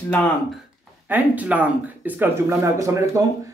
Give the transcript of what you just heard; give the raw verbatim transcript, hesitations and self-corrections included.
Entlang, entlang, इसका जुमला मैं आपके सामने रखता हूं।